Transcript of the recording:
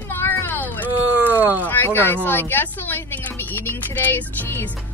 Tomorrow. All right, guys, so I guess the only thing I'm going to be eating today is cheese.